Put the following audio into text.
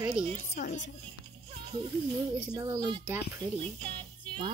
Pretty. So let me see. Who knew Isabella looked that pretty? Wow.